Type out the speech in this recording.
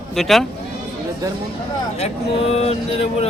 দুইটা? এক মনের উপরে।